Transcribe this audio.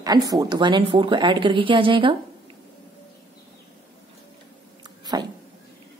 and 4, तो 1 and 4 को add करके क्या आ जाएगा? 5।